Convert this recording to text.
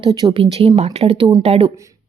చూపించి మాట్లాడుతూ ఉంటాడు.